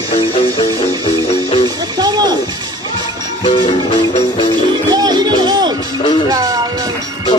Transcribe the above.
Jeg kommer! Ja, i den raus!